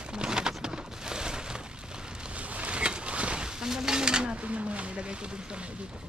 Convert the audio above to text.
Massage ba? Tanggalin muna natin yung mga nilagay ko dun sa may dito.